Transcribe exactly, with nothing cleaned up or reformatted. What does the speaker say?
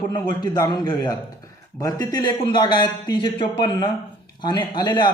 पूर्ण गोष्टी जाणून घेऊयात. भरतीतील एकूण जागा आहेत तीनशे चोपन्न आणि आलेल्या.